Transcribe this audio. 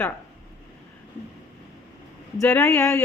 जरा या.